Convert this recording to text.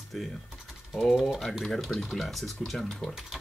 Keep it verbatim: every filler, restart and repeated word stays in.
Este, o agregar película, se escucha mejor.